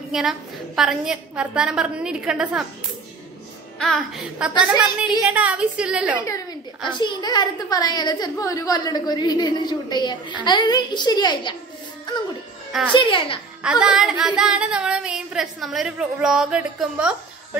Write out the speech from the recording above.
ഇങ്ങനെ പറഞ്ഞ് വർത്താനം പറഞ്ഞിരിക്കേണ്ട വർത്താനം പറഞ്ഞിരിക്കേണ്ട ആവശ്യമില്ലല്ലോ. ഒരു മിനിറ്റ്. പക്ഷെ ഇതിന്റെ കാര്യത്തിൽ പറയാൻ ചിലപ്പോ ഒരു കൊല്ലം എടുക്കും ഒരു വീഡിയോ ഷൂട്ട് ചെയ്യാൻ. അതായത് ശരിയായില്ല, ഒന്നും കൂടി ശരിയായില്ല. അതാണ് നമ്മളെ മെയിൻ പ്രശ്നം. നമ്മളൊരു വ്ളോഗ് എടുക്കുമ്പോ.